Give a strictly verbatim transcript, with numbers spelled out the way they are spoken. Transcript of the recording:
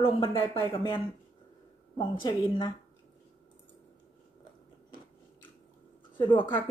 ลงบันไดไปกับแมน หมองเช็คอินนะ สะดวกคัก